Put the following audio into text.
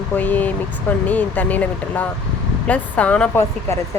போய் மிக்ஸ் பண்ணி தண்ணியில் விட்டுறலாம். ப்ளஸ் சாணப்பாசி கரைசல்.